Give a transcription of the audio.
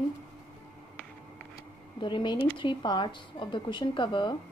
The remaining three parts of the cushion cover.